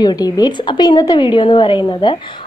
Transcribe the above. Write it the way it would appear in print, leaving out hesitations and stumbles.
Beauty Beats. അപ്പോൾ ഇന്നത്തെ video എന്ന് പറയുന്നത്